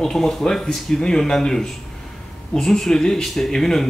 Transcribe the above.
Otomatik olarak disk kilidine yönlendiriyoruz. Uzun süreli işte evin önünde.